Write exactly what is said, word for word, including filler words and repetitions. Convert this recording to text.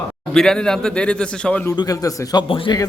বিরিয়ানি রাঁধতে দেরি হতেছে, সবাই লুডো খেলতেছে, সব বসে গেছে।